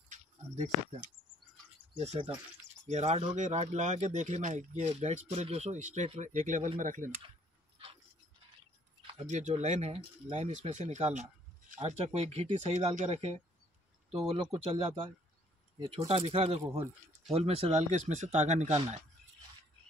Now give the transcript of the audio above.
आप देख सकते हैं ये सेटअप, ये राड हो गई, राड लगा के देख लेना है, ये गाइड्स पूरे जो सो स्ट्रेट एक लेवल में रख लेना। अब ये जो लाइन है, लाइन इसमें से निकालना। आज तक कोई घीटी सही डाल के रखे तो वो लोग को चल जाता है। ये छोटा दिख रहा है देखो होल, होल में से डाल के इसमें से तागा निकालना है।